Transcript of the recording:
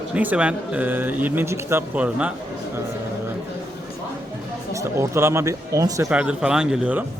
Neyse ben 20. Kitap Fuarı'na işte ortalama bir 10 seferdir falan geliyorum.